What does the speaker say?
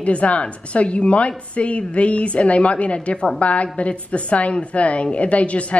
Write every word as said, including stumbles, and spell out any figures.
Designs. So you might see these and they might be in a different bag, but it's the same thing. They just have